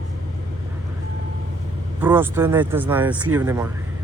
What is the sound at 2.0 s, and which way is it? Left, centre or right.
Speech, centre.